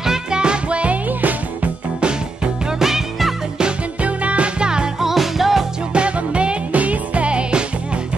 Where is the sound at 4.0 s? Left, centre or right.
Right.